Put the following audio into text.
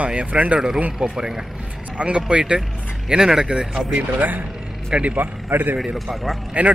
என் ஃப்ரெண்டோட ரூம் போக போகிறேங்க. அங்கே போயிட்டு என்ன நடக்குது அப்படின்றத கண்டிப்பாக அடுத்த வீடியோவில் பார்க்கலாம். என்னோட.